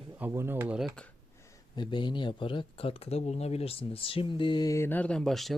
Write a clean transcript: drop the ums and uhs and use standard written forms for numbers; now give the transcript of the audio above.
Abone olarak ve beğeni yaparak katkıda bulunabilirsiniz. Şimdi nereden başlayalım?